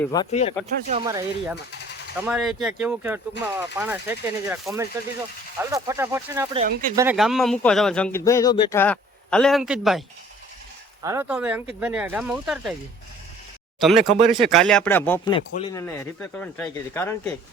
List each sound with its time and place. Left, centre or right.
0.0 s speech: centre
1.0 s speech: centre
2.2 s speech: centre
6.6 s speech: right
6.9 s speech: centre
11.0 s speech: centre
13.7 s speech: centre
15.9 s speech: centre